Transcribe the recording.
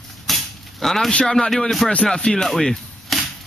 And I'm sure I'm not the only person that feel that way.